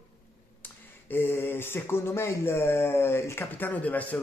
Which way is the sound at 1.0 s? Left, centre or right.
Left.